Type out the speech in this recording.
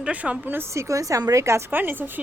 সম্পূর্ণ sequence embroidery কাজ করা, নিচে।